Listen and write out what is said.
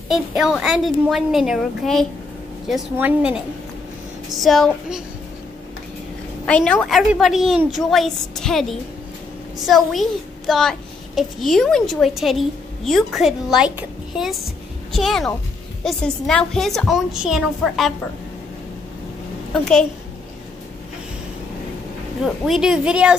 It'll end in 1 minute, okay? Just 1 minute. So, I know everybody enjoys Teddy. So we thought if you enjoy Teddy, you could like his channel. This is now his own channel forever. Okay. We do videos.